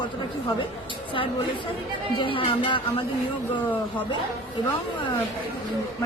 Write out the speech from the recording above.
কতটা কি হবে। স্যার বলেছেন যে হ্যাঁ, আমাদের নিয়োগ হবে এবং।